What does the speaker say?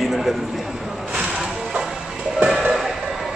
Ng ganun.